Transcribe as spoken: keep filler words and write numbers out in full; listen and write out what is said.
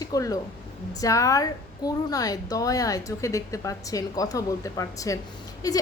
করলো? যার করুণায় দয়ায় চোখে দেখতে পাচ্ছেন, কথা বলতে পারছেন। এই যে।